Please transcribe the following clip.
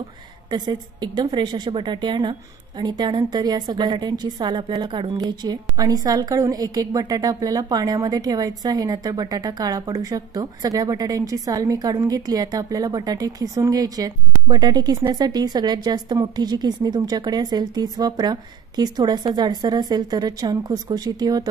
तसेच एकदम फ्रेश असे बटाटे आणा आणि त्यानंतर या सगळ्या बटाट्यांची साल आपल्याला काढून घ्यायची आहे आणि साल काढून एक एक बटाटा आपल्याला पाण्यामध्ये ठेवायचा आहे, नाहीतर बटाटा काळा पडू शकतो. सगळ्या बटाट्यांची साल मी काढून घेतली. आता आपल्याला बटाटे खिसून घ्यायचे आहेत. बटाटे खिसण्यासाठी सगळ्यात जास्त मोठी जी खिसणी तुमच्याकडे असेल तीच वापरा. खीस थोडासा जाडसर असेल तरच छान खुसखुशीत होतो.